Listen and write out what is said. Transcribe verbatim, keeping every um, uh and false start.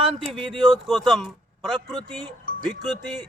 ఇలాంటి వీడియోస్ కోసం ప్రకృతి వికృతి.